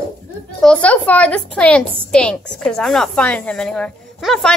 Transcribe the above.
Well, so far this plan stinks because I'm not finding him anywhere. I'm not finding.